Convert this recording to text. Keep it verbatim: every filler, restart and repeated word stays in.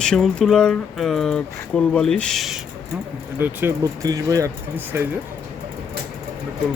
শিমুলতুলার কোলবালিশ, এটা হচ্ছে বত্রিশ বাই আটত্রিশ সাইজের কোল।